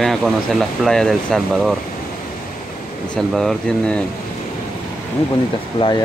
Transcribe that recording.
Ven a conocer las playas del Salvador. El Salvador tiene muy bonitas playas.